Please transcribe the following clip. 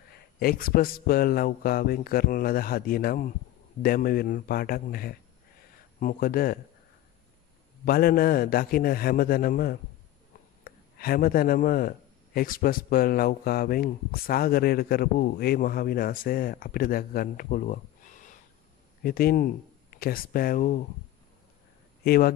Express pearl නෞකාවෙන් කරන ලද හදිය නම් දැන්ම ඉවර වෙන පාටක් නැහැ. මොකද බලන දකින හැමතැනම එක්ස්ප්‍රස් පර්ල් නෞකාවෙන් සාගරයට කරපු ඒ මහ විනාශය අපිට දැක ගන්නට පුළුවන්. ඉතින් කැස්බෑවෝ ඒ.